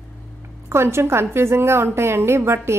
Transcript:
కొంచెం కన్ఫ్యూజింగ్గా ఉంటాయండి, బట్.